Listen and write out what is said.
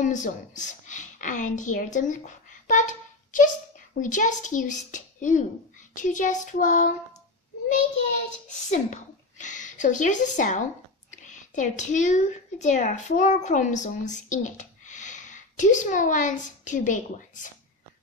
Chromosomes. And here them, but we just use two to just, well, make it simple. So here's a cell. There are four chromosomes in it. Two small ones, two big ones.